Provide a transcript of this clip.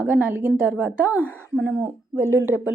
బాగా నలిగిన తర్వాత మనము వెల్లుల్లి రెబ్బలు.